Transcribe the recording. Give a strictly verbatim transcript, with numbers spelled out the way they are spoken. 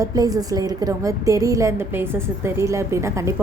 பிளேசஸில் இருக்கிறவங்க தெரியல, இந்த பிளேசஸ் தெரியல அப்படின்னா கண்டிப்பாக.